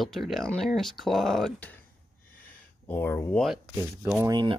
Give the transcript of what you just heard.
Filter down there is clogged, or what is going